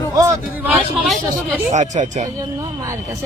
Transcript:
আচ্ছা আচ্ছা। জন্য মায়ের কাছে।